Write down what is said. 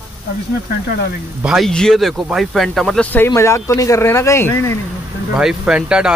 अब इसमें फैंटा डालेंगे। भाई ये देखो भाई फैंटा, मतलब सही मजाक तो नहीं कर रहे ना कहीं? नहीं, नहीं, नहीं, फैंटा भाई फैंटा।